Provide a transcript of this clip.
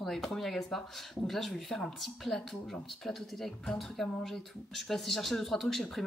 On avait promis à Gaspard. Donc là, je vais lui faire un petit plateau, genre un petit plateau télé avec plein de trucs à manger et tout. Je suis passée chercher 2-3 trucs chez le